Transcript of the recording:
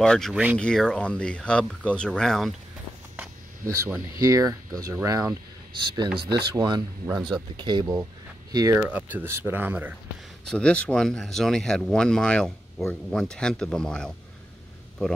Large ring gear on the hub goes around. This one here goes around, spins this one, runs up the cable here up to the speedometer. So this one has only had 1 mile or 1/10 of a mile put